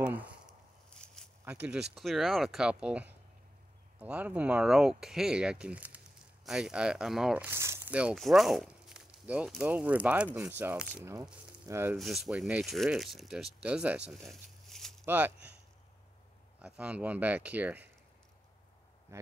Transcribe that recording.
Them, I could just clear out a couple. A lot of them are okay. I'm out. They'll grow. They'll revive themselves, you know. Just the way nature is. It just does that sometimes. But I found one back here.